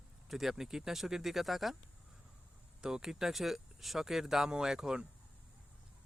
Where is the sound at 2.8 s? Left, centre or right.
Centre.